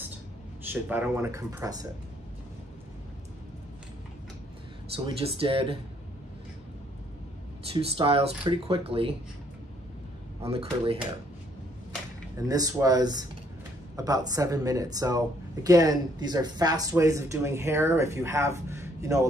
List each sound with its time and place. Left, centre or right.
0.7 s speech: centre
4.9 s speech: right
7.7 s speech: right
10.4 s speech: right
12.4 s speech: centre